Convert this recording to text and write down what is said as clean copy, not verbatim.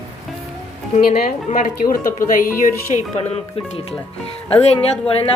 ഇങ്ങനെ മടക്കി കൊടുത്തപ്പോൾ ഈ ഒരു ഷേപ്പാണ് നമുക്ക് കിട്ടിയിട്ടുള്ളത്. അത് കഴിഞ്ഞ് അതുപോലെ തന്നെ.